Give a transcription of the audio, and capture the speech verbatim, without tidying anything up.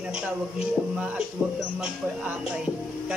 Tinatawag ni Ama at huwag kang magpaakay.